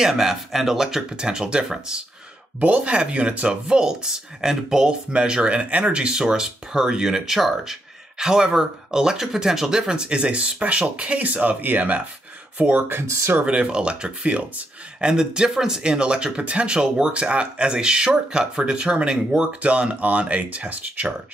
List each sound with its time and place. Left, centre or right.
0.0 s speech: centre
2.6 s speech: right
13.0 s speech: right
13.4 s speech: right